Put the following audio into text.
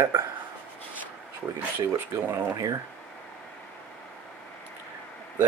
So we can see what's going on here.